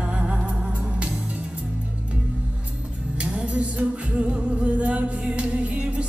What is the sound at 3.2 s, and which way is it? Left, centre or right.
Music, right.